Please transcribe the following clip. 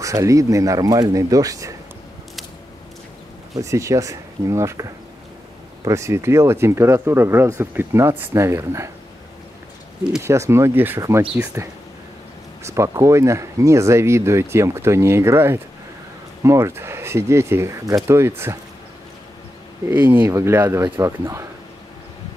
Солидный, нормальный дождь. Вот сейчас немножко просветлело, температура градусов 15, наверное. И сейчас многие шахматисты спокойно, не завидуя тем, кто не играет, может сидеть и готовиться, и не выглядывать в окно.